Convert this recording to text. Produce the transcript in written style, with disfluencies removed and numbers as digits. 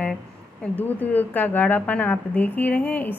दूध का गाढ़ापन आप देख ही रहे हैं।